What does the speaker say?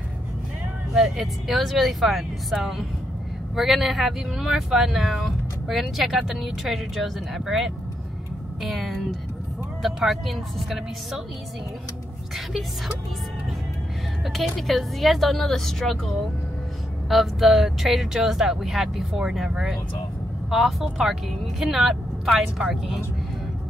But it was really fun. So we're gonna have even more fun now. We're gonna check out the new Trader Joe's in Everett, and the parking is just gonna be so easy. It's gonna be so easy. Okay, because you guys don't know the struggle of the Trader Joe's that we had before in Everett. Oh, it's awful. Awful parking. You cannot find parking.